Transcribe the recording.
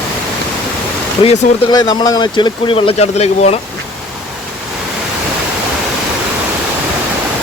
പ്രിയ സുഹൃത്തുക്കളെ, നമ്മളങ്ങനെ ചെളിക്കുഴി വെള്ളച്ചാട്ടത്തിലേക്ക് പോകണം.